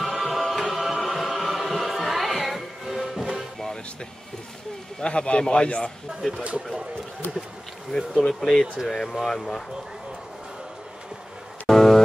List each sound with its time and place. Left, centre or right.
0.0 s music: centre
5.0 s a man's voice: left
6.2 s speech: centre
8.1 s speech: centre
11.6 s a sound: centre